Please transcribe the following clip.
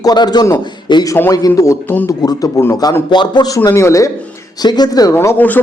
করার জন্য এই সময় কিন্তু অত্যন্ত গুরুত্বপূর্ণ, কারণ পরপর শুনানি হলে সেক্ষেত্রে রণকৌশল।